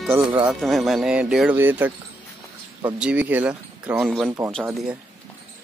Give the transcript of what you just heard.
कल रात में मैंने 1:30 बजे तक पबजी भी खेला, क्राउन 1 पहुंचा दिया है।